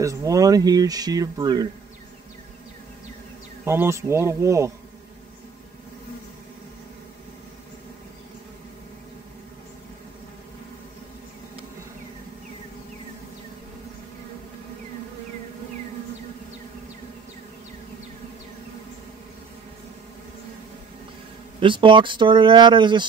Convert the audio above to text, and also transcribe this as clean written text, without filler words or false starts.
Is one huge sheet of brood, almost wall to wall. This box started out as a